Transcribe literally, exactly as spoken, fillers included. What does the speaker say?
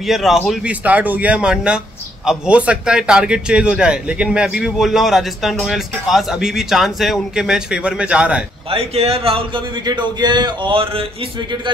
ये राहुल भी स्टार्ट हो गया है मारना, अब हो सकता है टारगेट चेज हो जाए, लेकिन मैं अभी भी बोल रहा हूँ राजस्थान रॉयल्स के पास अभी भी चांस है, उनके मैच फेवर में जा रहा है। भाई के एल राहुल का भी विकेट हो गया है और इस विकेट का।